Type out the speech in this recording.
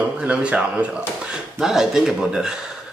Let me shut up, let me shut up. Now that I think about that.